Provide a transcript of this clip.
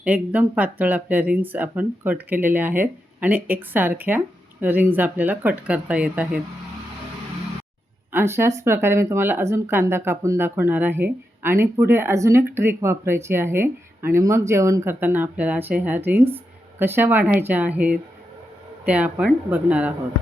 एकदम पातळ आपल्या रिंग्स आपण कट केलेल्या आहेत आणि एकसारख्या रिंग्स आपल्याला कट करता येत आहेत. अशाच प्रकारे मी तुम्हाला अजून कांदा कापून दाखवणार आहे आणि पुढे अजून एक ट्रिक वापरायची आहे आणि मग जेवण करताना आपल्याला अशा ह्या रिंग्स कशा वाढायच्या आहेत त्या आपण बघणार आहोत.